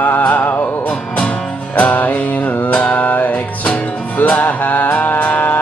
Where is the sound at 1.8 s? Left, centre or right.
Left.